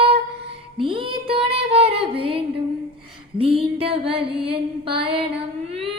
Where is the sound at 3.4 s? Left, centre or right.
Right.